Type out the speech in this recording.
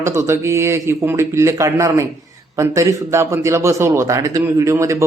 वाटत होतं की ही कोंबडी पिल्ले काढणार नाही, पण तरी सुद्धा आपण तिला बसवलं होतं. आणि तुम्ही व्हिडिओमध्ये.